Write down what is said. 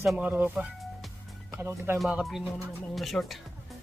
Sa mga ropa. Kala ko din tayo makakabili ng short.